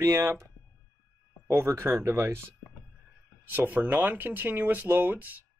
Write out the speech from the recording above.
Amp overcurrent device. So for non-continuous loads,